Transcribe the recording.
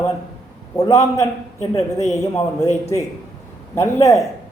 அவன் பொல்லாங்கன் என்ற விதையையும் அவன் விதைத்து நல்ல.